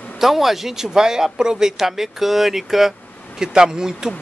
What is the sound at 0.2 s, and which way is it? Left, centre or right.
Speech, centre.